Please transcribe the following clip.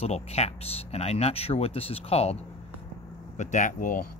Little caps, and I'm not sure what this is called, but that will